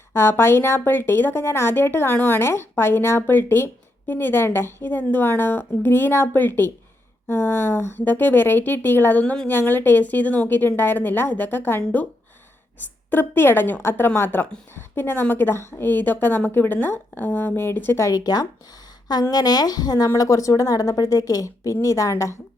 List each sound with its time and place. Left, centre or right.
0.1 s a woman's voice: left
18.0 s a woman's voice: left
20.1 s speech: left